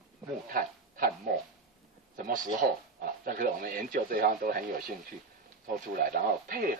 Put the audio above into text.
木炭炭末，什么时候啊？这个我们研究这方都很有兴趣，抽出来，然后配。